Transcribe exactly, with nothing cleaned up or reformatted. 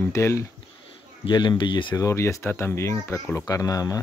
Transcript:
Intel, ya el embellecedor ya está también para colocar nada más.